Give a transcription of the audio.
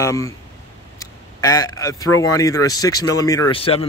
Throw on either a 6 millimeter or 7